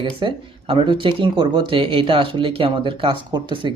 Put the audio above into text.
গেছে। আমরা একটু চেকিং করব যে এটা আসলে কি আমাদের কাজ করতেছে।